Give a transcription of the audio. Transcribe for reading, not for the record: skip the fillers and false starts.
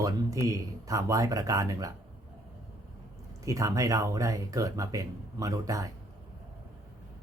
ลที่ทำไว้ประการหนึ่งละ ที่ทำให้เราได้เกิดมาเป็นมนุษย์ได้